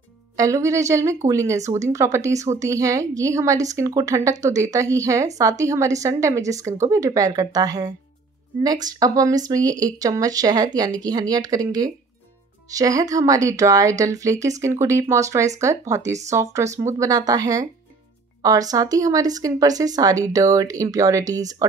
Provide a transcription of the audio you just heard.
Aloe vera gel में cooling and soothing properties होती हैं। ये हमारी स्किन को ठंडक तो देता ही है, साथ ही हमारी sun damage skin को भी रिपेयर करता है। नेक्स्ट अब हम इसमें ये 1 चम्मच शहद यानी कि हनी ऐड करेंगे। शहद हमारी ड्राई डल फ्लेकी स्किन को डीप मॉइस्चराइज कर बहुत ही सॉफ्ट और स्मूथ बनाता है और साथ ही हमारी स्किन पर से सारी डर्ट, इम्प्योरिटीज़ और